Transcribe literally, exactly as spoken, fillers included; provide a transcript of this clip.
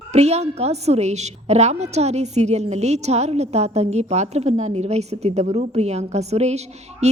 ಪ್ರಿಯಾಂಕಾ ಸುರೇಶ್. ರಾಮಚಾರಿ ಸೀರಿಯಲ್ನಲ್ಲಿ ಚಾರುಲತಾ ತಂಗಿ ಪಾತ್ರವನ್ನ ನಿರ್ವಹಿಸುತ್ತಿದ್ದವರು ಪ್ರಿಯಾಂಕಾ ಸುರೇಶ್.